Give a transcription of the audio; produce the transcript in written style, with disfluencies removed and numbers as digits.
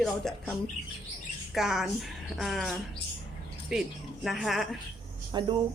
เราจะทำการ ปิดนะคะ มาดู